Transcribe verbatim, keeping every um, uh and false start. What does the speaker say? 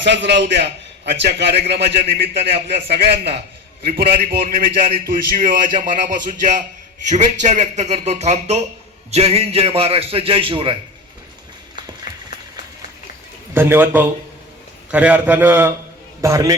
असाच राहू द्या. आजच्या कार्यक्रमाच्या निमित्ताने आपल्या सगळ्यांना त्रिपुरारी पौर्णिमेच्या आणि तुळशी विवाहाच्या मनापासूनच्या शुभेच्छा व्यक्त करतो, थांबतो. जय हिंद, जय महाराष्ट्र, जय शिवराय. धन्यवाद भाऊ. खऱ्या अर्थानं धार्मिक.